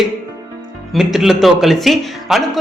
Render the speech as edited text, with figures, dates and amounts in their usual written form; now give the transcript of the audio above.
మిత్రులతో కలిసి అనుకూల.